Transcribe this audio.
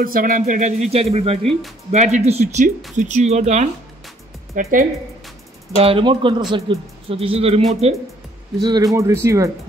7 ampere rechargeable battery. Battery to switch, switch you got on. That time the remote control circuit. So this is the remote, this is the remote receiver.